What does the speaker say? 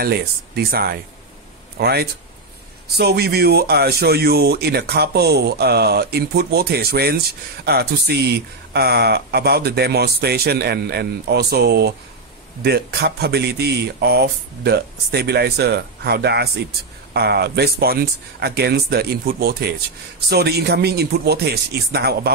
Wireless design. Alright, so we will show you in a couple input voltage range to see about the demonstration and also the capability of the stabilizer, how does it respond against the input voltage. So the incoming input voltage is now about